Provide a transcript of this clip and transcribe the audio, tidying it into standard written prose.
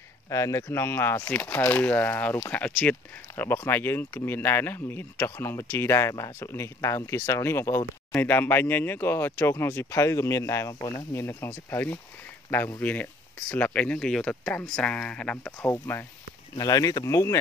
នៅក្នុងសៀវភៅរុក្ខជាតិរបស់ខ្មែរយើងគឺមានដែរណាមានចុះក្នុងបញ្ជីដែរបាទនេះដើមកេសលនេះបងប្អូនហើយដើមបែកញញក៏ចូលក្នុងសៀវភៅក៏មានដែរបងប្អូនណាមាននៅក្នុងសៀវភៅនេះដើមវានេះស្លឹកអីហ្នឹងគេយកទៅត្រាំស្រាដាំទឹកហូបបាទឥឡូវនេះតមូង។